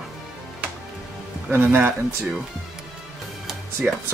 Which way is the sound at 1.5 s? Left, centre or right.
Right.